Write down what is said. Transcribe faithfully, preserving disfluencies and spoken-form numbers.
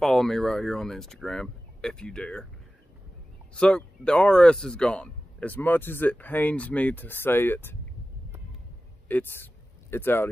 Follow me right here on Instagram if you dare. So the R S is gone. As much as it pains me to say it, it's it's out.